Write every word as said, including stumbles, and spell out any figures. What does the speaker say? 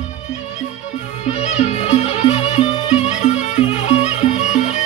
(no speech)